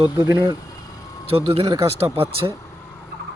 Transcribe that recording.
14 দিনের কাজটা পাচ্ছে।